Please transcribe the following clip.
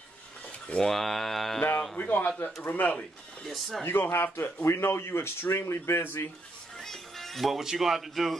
Wow. Now, we're going to have to, Ramelli. Yes, sir. You're going to have to, we know you extremely busy, but what you're going to have to do